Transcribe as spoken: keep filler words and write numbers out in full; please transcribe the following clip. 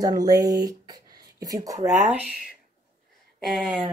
On a lake, if you crash and.